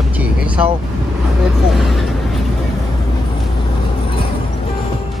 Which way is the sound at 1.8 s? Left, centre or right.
Centre.